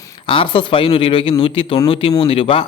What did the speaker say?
RSS 5 ഒരു കിലോയ്ക്ക് 193 രൂപ.